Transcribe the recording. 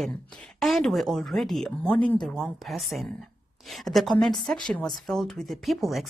And were already mourning the wrong person. The comment section was filled with the people.